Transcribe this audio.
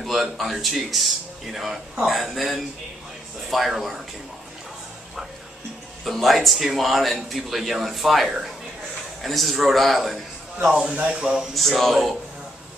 Blood on their cheeks, you know. Huh. And then the fire alarm came on. The lights came on and people are yelling fire. And this is Rhode Island. Oh, the nightclub. So